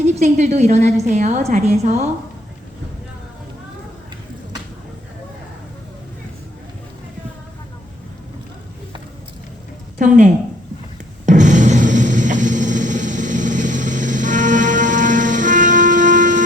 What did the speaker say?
신입생들도 일어나 주세요. 자리에서. 경례.